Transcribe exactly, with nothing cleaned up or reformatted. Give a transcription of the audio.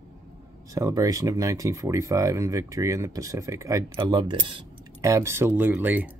Celebration of nineteen forty-five and victory in the Pacific. I, I love this. Absolutely.